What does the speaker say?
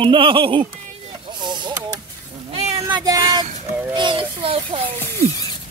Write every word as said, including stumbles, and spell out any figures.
No! And my dad right. is a slowpoke.